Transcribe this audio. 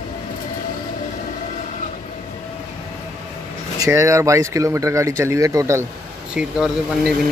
6022 kilometre गाड़ी चली हुई है total. Seat cover से पन्नी भी नहीं।